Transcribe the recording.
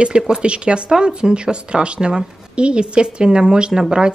Если косточки останутся, ничего страшного. И, естественно, можно брать